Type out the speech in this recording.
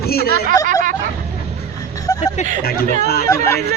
ที่เลย อยากอยู่กับข้าใช่ไหม